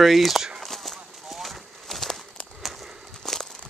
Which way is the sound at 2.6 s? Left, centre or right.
Centre.